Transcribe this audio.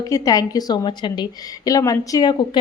Thank you so much అండి. ఇలా మంచిగా కుక్.